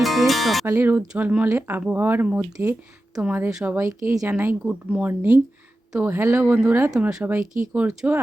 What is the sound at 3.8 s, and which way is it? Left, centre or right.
Speech, right.